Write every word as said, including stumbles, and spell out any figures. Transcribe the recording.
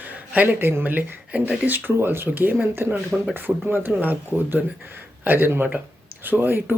Highlight అయింది మళ్ళీ. And that is true also. Game ఎంత ఆడుకోండి, బట్ ఫుడ్ మాత్రం లాక్కోవద్దు అని, అదనమాట. సో ఈ టూ.